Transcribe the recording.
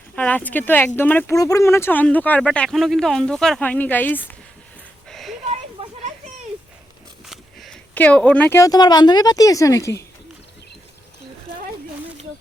আর আজকে তো একদম মানে পুরোপুরি মনে হচ্ছে অন্ধকার, বাট এখনও কিন্তু অন্ধকার হয়নি গাইস। কেউ ওনাকেও তোমার বান্ধবী পাতিয়েছে নাকি?